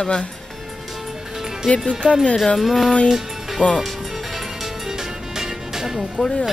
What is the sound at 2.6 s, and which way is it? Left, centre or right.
Speech, centre.